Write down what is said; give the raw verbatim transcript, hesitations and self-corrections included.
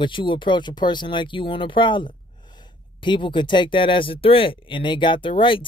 But you approach a person like you want a problem. People could take that as a threat, and they got the right.